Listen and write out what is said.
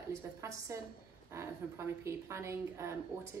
Elizabeth Patterson from Primary PE Planning, Autism.